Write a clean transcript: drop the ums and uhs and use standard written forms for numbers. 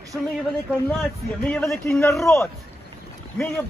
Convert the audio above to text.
Що ми є велика нація, ми є великий народ, ми є.